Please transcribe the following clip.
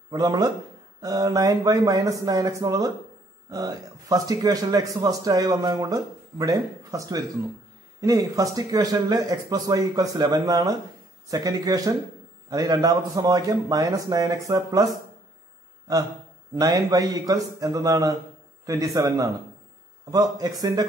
ഇവിടെ നമ്മൾ 9y minus 9x എന്നുള്ളത് ഫസ്റ്റ് ഇക്വേഷനിൽ എക്സ് ഫസ്റ്റ് ആയി വന്നതുകൊണ്ട് ഇവിടെയും ഫസ്റ്റ് വരുത്തുന്നു. ഇനി ഫസ്റ്റ് ഇക്വേഷനിൽ x plus y equals 11 എന്നാണ്. സെക്കൻഡ് ഇക്വേഷൻ അല്ലെങ്കിൽ രണ്ടാമത്തെ സമവാക്യം minus 9x plus 9y equals എന്തെന്നാണ്? 27 എന്നാണ്. അപ്പോൾ എക്സിന്റെ